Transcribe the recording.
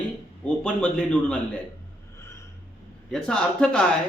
ओपनमधले निवडून आलेले आहेत. याचा अर्थ काय?